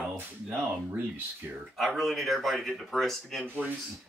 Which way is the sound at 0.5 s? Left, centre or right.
Right.